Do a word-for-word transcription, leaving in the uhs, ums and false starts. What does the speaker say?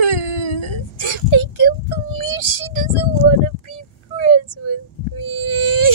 I can't believe she doesn't want to be friends with me.